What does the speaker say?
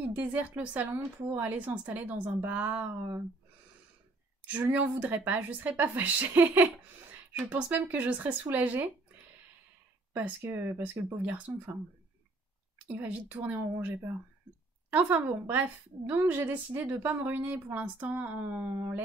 Il déserte le salon pour aller s'installer dans un bar. Je lui en voudrais pas, je serais pas fâchée. Je pense même que je serais soulagée. Parce que le pauvre garçon, enfin, il va vite tourner en rond, j'ai peur. Enfin bon, bref. Donc j'ai décidé de pas me ruiner pour l'instant en